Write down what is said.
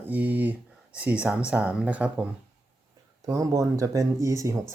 E 433นะครับผม ตัวข้างบนจะเป็น E 4 6